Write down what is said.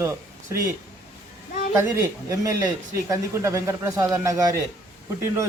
Shri Kadiri MLA Shri Kandikunta Venkata Prasad అన్న గారి పుట్టినరోజు.